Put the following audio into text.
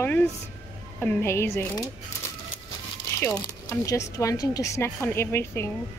Sounds amazing. Sure, I'm just wanting to snack on everything.